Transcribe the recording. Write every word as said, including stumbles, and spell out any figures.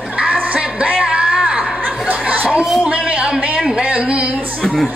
I said there are so many amendments.